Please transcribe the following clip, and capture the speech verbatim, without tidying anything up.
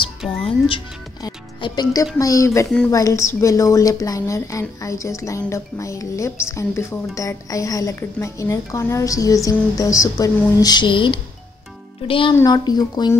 Sponge. And I picked up my Wet n Wild's Willow lip liner and I just lined up my lips, and before that I highlighted my inner corners using the Supermoon shade. Today I'm not going